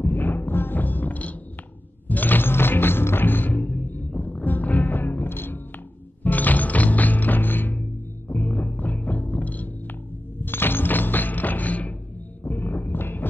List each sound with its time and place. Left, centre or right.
0.0 s music: left
6.2 s music: left
10.4 s music: left
12.4 s a sound: left